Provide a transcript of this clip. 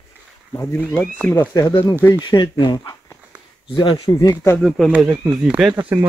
Mas lá de cima da serra não veio enchente não. A chuvinha que tá dando para nós aqui nos invernos está sendo.